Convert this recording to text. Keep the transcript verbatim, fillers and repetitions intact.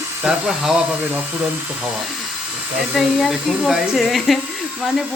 তারপর হাওয়া পাবেন, অফুরন্ত হাওয়া। এটা ইয়ার কি দেখুন guys। করছে মানে।